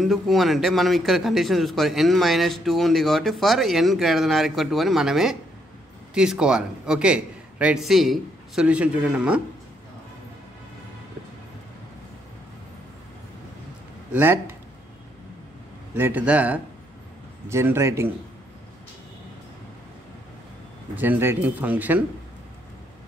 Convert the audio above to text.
ఎందుకు అని అంటే మనం ఇక్కడ కండిషన్ చూసుకోవాలి, n -2 ఉంది కాబట్టి for n greater than or equal to అని మనమే తీసుకోవాలండి. Okay right, C solution చూడండి అమ్మా. Let the generating function.